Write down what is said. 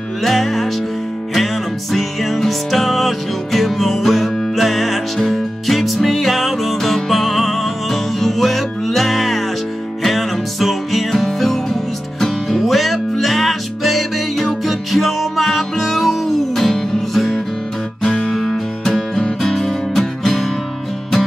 Whiplash, and I'm seeing stars. You give me whiplash, keeps me out of the bars. Whiplash, and I'm so enthused. Whiplash, baby, you could cure my blues.